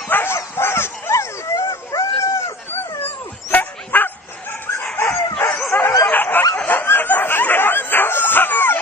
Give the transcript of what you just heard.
Just because I don't want to.